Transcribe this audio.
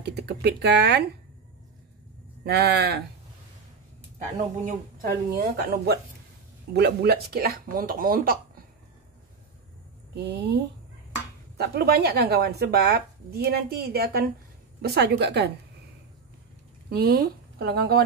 Kita kepitkan. Nah, Kak Noh punya selalunya Kak Noh buat bulat-bulat sikit lah, montok-montok. Okey. Tak perlu banyak kan kawan, sebab dia nanti dia akan besar juga kan. Ni kalau kawan-kawan.